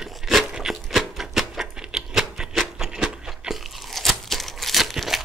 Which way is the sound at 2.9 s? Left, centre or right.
Centre.